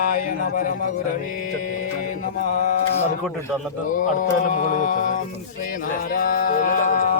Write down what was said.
പരമഗുരവേ നമഃ. നടുക്കോട്ടിട്ടോ, എന്നിട്ട് അടുത്ത മുകളിൽ വെച്ചോ. ശ്രീനാരായണ.